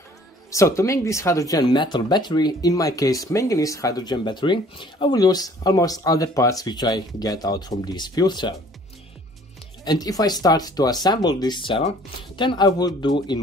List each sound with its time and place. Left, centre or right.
0.5 s speech: centre
9.8 s speech: centre